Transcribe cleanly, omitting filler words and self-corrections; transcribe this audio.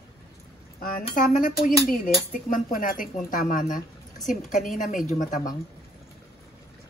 Nasama na po yung dilis. Tikman po natin kung tama na. Kasi kanina medyo matabang.